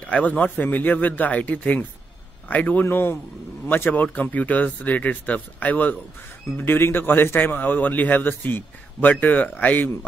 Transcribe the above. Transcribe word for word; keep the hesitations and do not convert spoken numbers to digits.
I was not familiar with the I T things. I don't know much about computers related stuff. I was during the college time I only have the C, but uh, I.